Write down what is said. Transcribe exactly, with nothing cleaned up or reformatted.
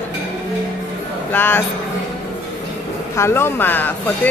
Las Paloma for.